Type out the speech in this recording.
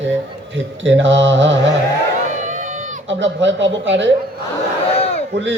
ঠিক কিনা? আমরা ভয় পাবো কারে? পুলিশ।